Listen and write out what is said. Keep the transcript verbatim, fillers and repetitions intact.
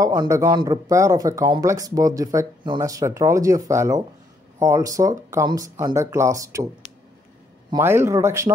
Undergone repair of a complex birth defect known as tetralogy of Fallot also comes under class two. Mild reduction.